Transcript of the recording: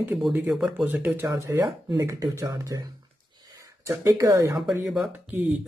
कि बॉडी के ऊपर पॉजिटिव चार्ज है या नेगेटिव चार्ज है। अच्छा, एक यहाँ पर ये बात कि